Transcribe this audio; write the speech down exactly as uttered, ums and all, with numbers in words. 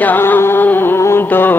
जाऊं। दो।